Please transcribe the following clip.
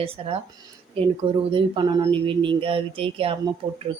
பேசுகிறா. எனக்கு ஒரு உதவி பண்ணணும் நிவின், நீங்கள் விஜய்க்கு அம்மை போட்டிருக்கு.